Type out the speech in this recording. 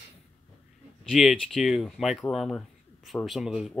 GHQ micro armor for some of the